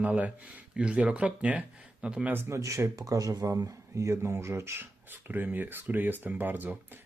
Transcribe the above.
Kanale już wielokrotnie, natomiast no, dzisiaj pokażę Wam jedną rzecz, z której jestem bardzo